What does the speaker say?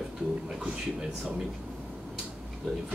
To microchip and submit the information.